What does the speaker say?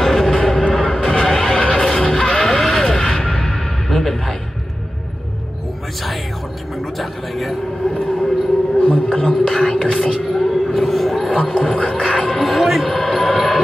มึงเป็นไผ กูไม่ใช่คนที่มึงรู้จักอะไรเงี้ย มึงก็ลองทายดูสิ ว่ากูคือใคร โอ้ย